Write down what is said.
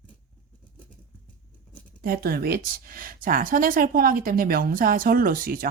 That 또는 which. 자, 선행사를 포함하기 때문에 명사절로 쓰이죠.